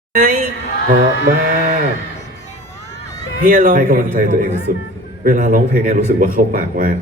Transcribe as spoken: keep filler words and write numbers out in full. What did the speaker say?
เพราะมาก เฮียร้อง ให้กำลังใจตัวเองสุด เวลาร้องเพลงเนี่ยรู้สึกว่าเข้าปากมาก